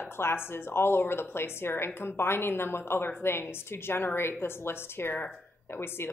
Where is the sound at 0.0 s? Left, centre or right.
Left.